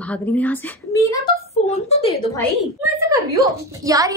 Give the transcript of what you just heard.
भाग रही हूँ यहाँ से। मेरा तो फोन तो दे दो भाई, मैं ऐसे कर रही हूँ यार।